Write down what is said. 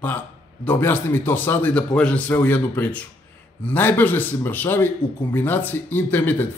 Pa da objasnim i to sada i da povežem sve u jednu priču. Najbrže se mršavi u kombinaciji intermittent.